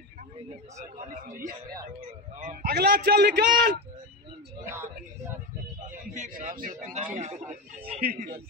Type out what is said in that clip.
अगला चल निकल।